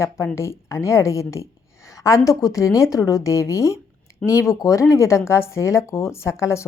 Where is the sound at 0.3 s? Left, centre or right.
Left.